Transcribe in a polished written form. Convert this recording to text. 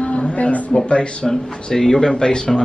Basement. Or basement. See, you're going basement, I'm